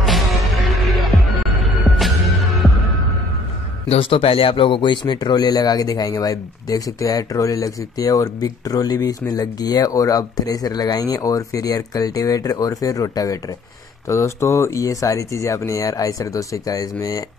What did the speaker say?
दोस्तों पहले आप लोगों को इसमें ट्रॉली लगा के दिखाएंगे भाई, देख सकते हो यार ट्रॉली लग सकती है और बिग ट्रॉली भी इसमें लग गई है। और अब थ्रेसर लगाएंगे और फिर यार कल्टीवेटर और फिर रोटावेटर। तो दोस्तों ये सारी चीज़ें आपने यार आइसर 241 में।